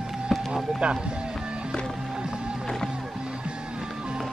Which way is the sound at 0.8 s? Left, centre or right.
Right.